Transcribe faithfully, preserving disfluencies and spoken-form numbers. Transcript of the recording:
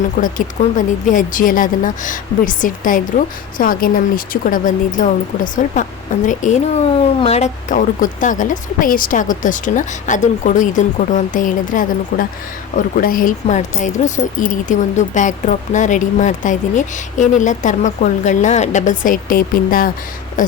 ಕೂಡ ಕಿತ್ಕೊಂಡು ಬಂದಿದ್ವಿ. ಅಜ್ಜಿ ಎಲ್ಲ ಅದನ್ನು ಬಿಡಿಸಿಡ್ತಾಯಿದ್ರು. ಸೊ ಹಾಗೆ ನಮ್ಮ ನಿಶ್ಚು ಕೂಡ ಬಂದಿದ್ಲು. ಅವಳು ಕೂಡ ಸ್ವಲ್ಪ ಅಂದರೆ ಏನೂ ಮಾಡೋಕ್ಕೆ ಅವ್ರಿಗೆ ಗೊತ್ತಾಗಲ್ಲ, ಸ್ವಲ್ಪ ಎಷ್ಟಾಗುತ್ತೋ ಅಷ್ಟನ್ನು ಅದನ್ನು ಕೊಡು ಇದನ್ನು ಕೊಡು ಅಂತ ಹೇಳಿದ್ರೆ ಅದನ್ನು ಕೂಡ ಅವರು ಕೂಡ ಹೆಲ್ಪ್ ಮಾಡ್ತಾಯಿದ್ರು. ಸೊ ಈ ರೀತಿ ಒಂದು ಬ್ಯಾಕ್ ಡ್ರಾಪ್ನ ರೆಡಿ ಮಾಡ್ತಾಯಿದ್ದೀನಿ. ಏನಿಲ್ಲ, ಥರ್ಮಕೋಲ್ಗಳನ್ನ ಡಬಲ್ ಸೈಡ್ ಟೇಪಿಂದ.